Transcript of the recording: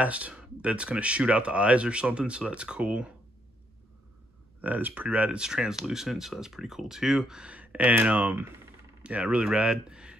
That's going to shoot out the eyes or something, so that's cool. That is pretty rad. It's translucent, so that's pretty cool too. And yeah, really rad.